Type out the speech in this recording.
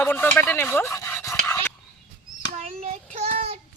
লবণটাও বেটে নেব।